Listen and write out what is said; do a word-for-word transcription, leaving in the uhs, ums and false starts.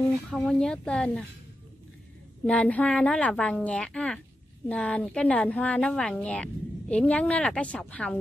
Không có nhớ tên nè. Nền hoa nó là vàng nhạt à. Nền cái nền hoa nó vàng nhạt. Điểm nhấn nó là cái sọc hồng.